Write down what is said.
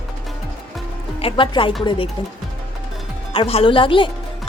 একবার ট্রাই করে দেখবেন, আর ভালো লাগলে।